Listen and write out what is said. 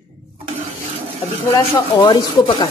अभी थोड़ा सा और इसको पका।